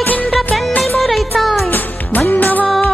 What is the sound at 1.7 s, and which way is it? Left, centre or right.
Music, left.